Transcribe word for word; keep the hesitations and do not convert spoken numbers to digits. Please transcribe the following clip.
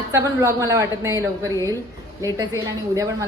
आजचा पण ब्लॉग मला वाटत नाही लवकर येईल, लेटच येईल आणि उद्या पण मला.